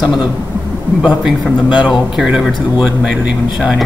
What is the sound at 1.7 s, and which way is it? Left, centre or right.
Speech, centre.